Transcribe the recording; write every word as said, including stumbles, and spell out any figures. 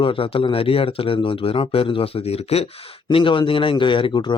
வட்டாரத்தில் நிறைய இடத்துல இருந்து வந்து பார்த்தீங்கன்னா பேருந்து வசதி இருக்குது. நீங்கள் வந்தீங்கன்னா இங்கே இறக்கி விட்ருவாங்க.